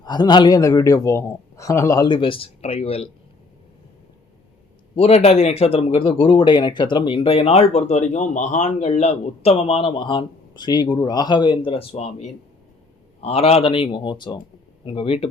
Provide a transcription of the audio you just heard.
அதனாலேயே அந்த வீடியோ போகும். அதனால் all the best, try well. Poorattathi நட்சத்திரம்ங்கிறது குருவுடைய நட்சத்திரம். இன்றைய நாள் பொறுத்த வரைக்கும் மகான்களில் உத்தமமான மகான் ஸ்ரீ குரு ராகவேந்திர சுவாமியின் ஆராதனை மகோத்சவம். உங்கள் வீட்டு